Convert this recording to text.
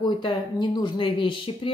Какой-то ненужной вещи.